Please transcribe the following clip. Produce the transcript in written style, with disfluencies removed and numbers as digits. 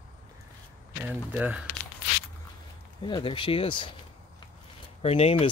And yeah, there she is. Her name is